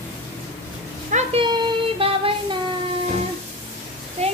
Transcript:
Okay, bye-bye na.